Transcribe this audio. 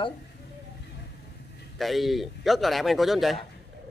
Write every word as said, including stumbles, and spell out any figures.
Cây rất là đẹp nha cô chú anh chị.